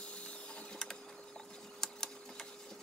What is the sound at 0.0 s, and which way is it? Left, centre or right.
Printer, left.